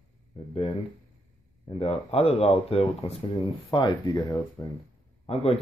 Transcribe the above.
band, and the other router will transmit in 5 gigahertz band. I'm going to